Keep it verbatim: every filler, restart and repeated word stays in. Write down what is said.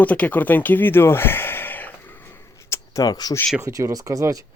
Отаке коротеньке відео. Так, що ще хотів розказати.